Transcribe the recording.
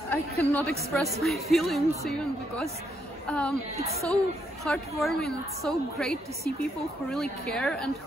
I cannot express my feelings even because it's so heartwarming, it's so great to see people who really care and